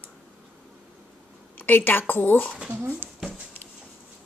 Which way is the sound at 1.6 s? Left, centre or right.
Left.